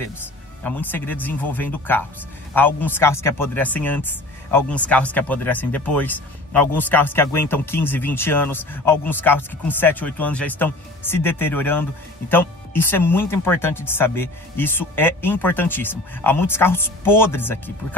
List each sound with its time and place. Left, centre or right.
0.7 s speech: centre